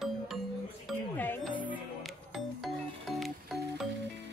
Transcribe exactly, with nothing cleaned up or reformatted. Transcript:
Thanks.